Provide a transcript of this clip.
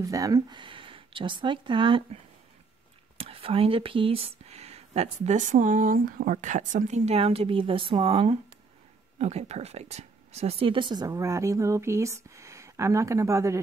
Them just like that. Find a piece that's this long or cut something down to be this long. Okay, perfect. So see, this is a ratty little piece. I'm not going to bother to